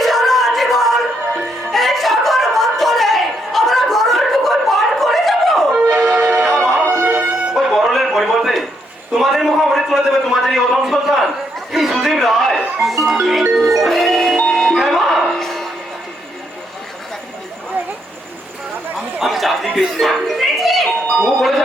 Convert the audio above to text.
সারা জীবন এই সাগর মন্থনে আমরা গরলটুকু পান করে যাব। না মা, ওই গরলের পরিবর্তে তোমাদের মুখে অমৃত তুলে দেবে তোমাদের এই অধম সন্তান এই সুদীপ রায়। হ্যাঁ মা, আমি চাকরি পেয়েছি মা। ও বলে।